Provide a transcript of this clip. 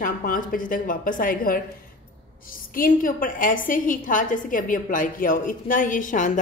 शाम 5 बजे तक वापस आए घर, स्किन के ऊपर ऐसे ही था जैसे कि अभी अप्लाई किया हो, इतना ये शानदार।